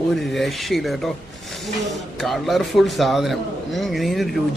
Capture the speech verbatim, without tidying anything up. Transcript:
ഒരു രക്ഷയില്ല കേട്ടോ. കളർഫുൾ സാധനം. ഉം, ഇനി രുചി.